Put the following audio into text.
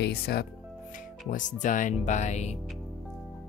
Face up was done by